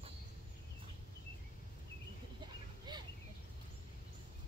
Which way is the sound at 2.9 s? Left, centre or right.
Centre.